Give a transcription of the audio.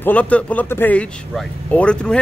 Pull up the page. Right. Order through him.